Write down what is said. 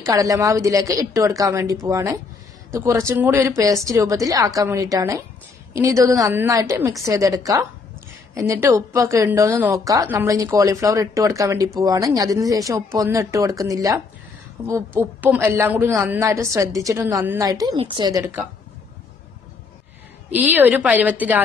കടലമാവ് ഇതിലേക്ക് ഇട്ട് കൊടുക്കാൻ വേണ്ടി പോവാണ്. ഇത് കുറച്ചും കൂടി ഒരു പേസ്റ്റ് രൂപത്തിൽ ആക്കാൻ വേണ്ടിയിട്ടാണ്. ഇനി ഇതൊന്ന് നന്നായിട്ട് മിക്സ് ചെയ്തെടുക്കാം. എന്നിട്ട് ഉപ്പൊക്കെ ഉണ്ടോയെന്ന് നോക്കാം. നമ്മളിനി കോളിഫ്ലവർ ഇട്ട് കൊടുക്കാൻ വേണ്ടി പോവാണ്. ഞാൻ അതിന് ശേഷം ഉപ്പൊന്നും ഇട്ട് കൊടുക്കുന്നില്ല. അപ്പോൾ ഉപ്പും എല്ലാം കൂടി നന്നായിട്ട് ശ്രദ്ധിച്ചിട്ട് നന്നായിട്ട് മിക്സ് ചെയ്തെടുക്കാം. ഈ ഒരു പരുവത്തിലാണ്.